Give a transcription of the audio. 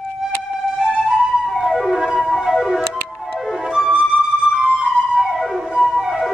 (no speech)